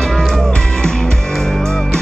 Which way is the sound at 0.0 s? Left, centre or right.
Centre.